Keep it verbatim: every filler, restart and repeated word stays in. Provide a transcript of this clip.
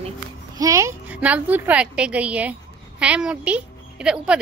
है ना, तू ट्रैक पे गई है, है मोटी, इधर ऊपर।